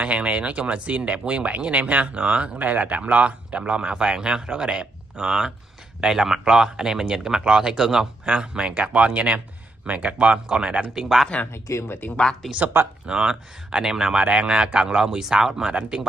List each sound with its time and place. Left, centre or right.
0.0 s speech: right
11.0 s speech: centre
11.5 s speech: left
12.4 s speech: centre
13.0 s speech: centre